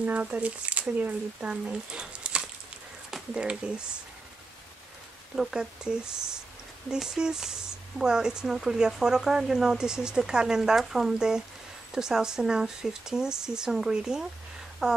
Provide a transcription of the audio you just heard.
Now that it's clearly damaged, there it is. Look at this. This is, well, it's not really a photocard, you know, this is the calendar from the 2015 season greeting.